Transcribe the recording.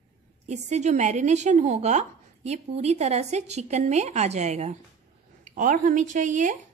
इससे जो मैरिनेशन होगा ये पूरी तरह से चिकन में आ जाएगा। और हमें चाहिए।